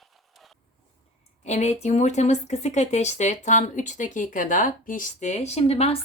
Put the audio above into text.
Evet, yumurtamız kısık ateşte tam 3 dakikada pişti. Şimdi ben